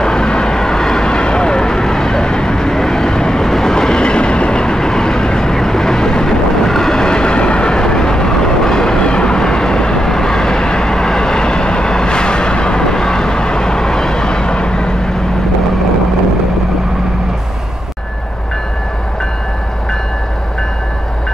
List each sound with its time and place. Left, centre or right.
0.0 s vehicle: left
3.4 s vehicle: centre
3.7 s train: left
4.7 s vehicle: centre